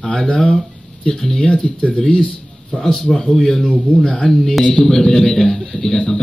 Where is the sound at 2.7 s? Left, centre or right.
Centre.